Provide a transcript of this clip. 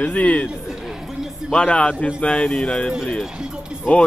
You see it? Bad artist 9 in the place. Oh.